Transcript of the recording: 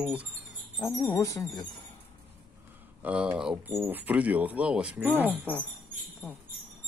Живут? Они 8 лет. А, в пределах, да, 8 лет? Да.